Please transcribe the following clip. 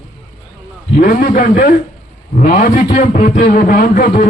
ఎందుకంటే రాజకీయం ప్రతి దాంట్లో.